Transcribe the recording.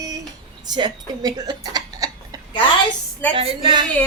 Si Ate Mel. Guys, let's Kain na. eat.